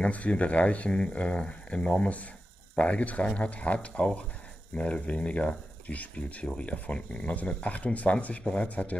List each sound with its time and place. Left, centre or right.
0.0 s speech: left